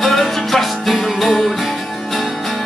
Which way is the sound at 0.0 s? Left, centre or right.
Centre.